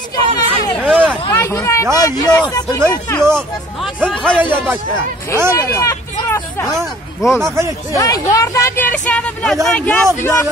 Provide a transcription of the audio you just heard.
Ya yo'q, hech yo'q. Kim qaraydi boshqa? Bo'ldi. Yordam berishadi bular. Yo'q.